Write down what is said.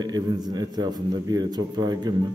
Evinizin etrafında bir yere toprağa gömün.